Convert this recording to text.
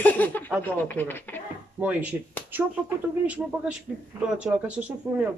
A doua tură. M-a ieșit. Ce-am făcut? O venit și m-a băgat și pe acela ca să suflu în el.